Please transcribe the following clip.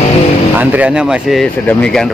Antriannya masih sedemikian.